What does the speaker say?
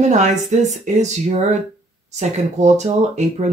Geminis, this is your second quarter, April,